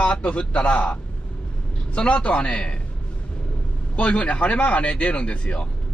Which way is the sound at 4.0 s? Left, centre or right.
Left.